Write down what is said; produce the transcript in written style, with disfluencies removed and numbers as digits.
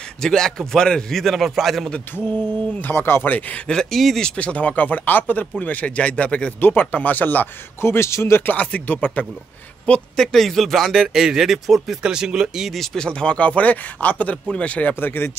যেগুলো একবারে রিজনেবল প্রাইসের মধ্যে ধুম ধামাকা অফারে, যেটা ঈদ স্পেশাল ধামাকা অফারে আপনাদের পূর্ণিমা শাড়ি জাহিদ ভাই আপনাকে। দোপাট্টা মাশাআল্লাহ খুবই সুন্দর ক্লাসিক দোপাট্টাগুলো, প্রত্যেকটা ইউজুয়াল ব্র্যান্ডের এই রেডি 4 পিস কালেকশনগুলো ঈদ স্পেশাল ধামাকা অফারে আপনাদের পূর্ণিমা শাড়ি আপনাদেরকে।